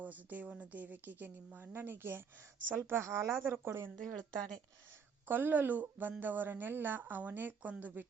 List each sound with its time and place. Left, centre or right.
0.0 s a woman's voice: right
3.4 s speech: right
4.0 s speech: centre
5.3 s speech: right